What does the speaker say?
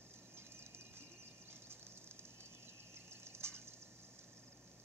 (no speech)